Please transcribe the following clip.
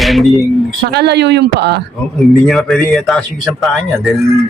Hindi, Nakalayo yung paa. Oh, hindi niya na pwede itaas yung isang paa niya dahil.